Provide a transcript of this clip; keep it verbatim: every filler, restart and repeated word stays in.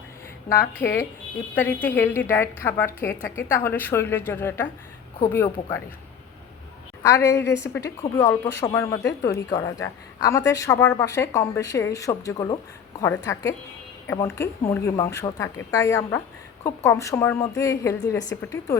না খেয়ে ইফতারিতে healthy diet খাবার খেয়ে থাকি, তাহলে শরীরের জন্য এটা খুবই উপকারী। আর এই রেসিপিটি খুবই অল্প সময়ের মধ্যে তৈরি করা যায়। আমাদের সবার বাসায় কম বেশি এই সবজিগুলো ঘরে থাকে, এমনকি মুরগির মাংসও থাকে। তাই আমরা খুব কম সময়ের মধ্যে এই হেলদি রেসিপিটি তৈরি।